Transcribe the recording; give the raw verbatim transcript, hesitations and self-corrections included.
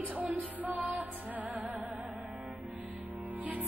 Und Vater. Jetzt.